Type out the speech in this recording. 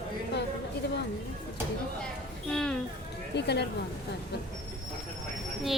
ఇది బాగుంది. ఈ కలర్ బాగుంది, పర్పుల్.